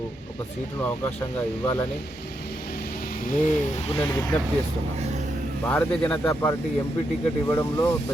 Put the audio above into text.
ఒక సీటును అవకాశంగా ఇవ్వాలని మీకు నేను విజ్ఞప్తి చేస్తున్నాను. Bharatiya Janata party MP ticket ఇవ్వడంలో.